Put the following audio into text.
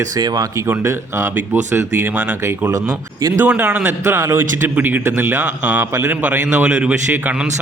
Save ആക്കിക്കൊണ്ട് big boss തീരുമാനം കൈക്കൊള്ളുന്നു. എന്തുകൊണ്ടാണെന്ന് എത്ര ആലോചിച്ചിട്ടും പിടികിട്ടുന്നില്ല. പലരും പറയുന്ന പോലെ ഒരുപക്ഷേ കണ്ണൻ.